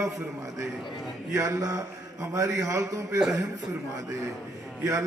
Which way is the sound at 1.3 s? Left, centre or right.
Right.